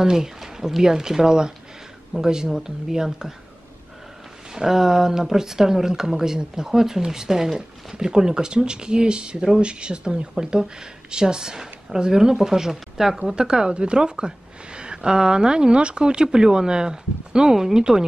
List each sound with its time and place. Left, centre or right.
0.0 s speech: centre
4.6 s a woman's voice: centre
13.2 s a woman's voice: right